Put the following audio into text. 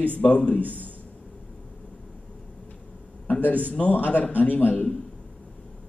Its boundaries. And there is no other animal.